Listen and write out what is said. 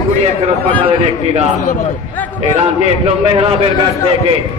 ঘুরিয়ে ফেরত পাঠালেন একটি রান। এই রানটি একদম মেহরাবের ব্যাট থেকে।